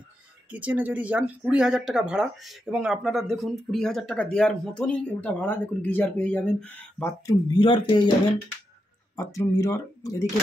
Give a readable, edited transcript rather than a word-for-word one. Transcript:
কিচেনে যদি যান 20,000 টাকা ভাড়া, এবং আপনারা দেখুন 20,000 টাকা দেওয়ার মতনই ওটা ভাড়া। দেখুন গিজার পেয়ে যাবেন, বাথরুম মিরর পেয়ে যাবেন, বাথরুম মিরর। এদিকে।